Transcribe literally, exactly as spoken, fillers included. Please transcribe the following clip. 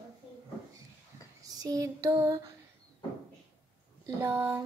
Si, do, la.